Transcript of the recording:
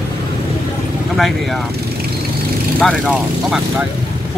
Hôm nay thì ba thầy trò có mặt tại.